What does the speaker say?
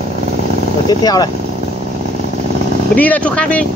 Rồi tiếp theo này. Đi ra chỗ khác đi.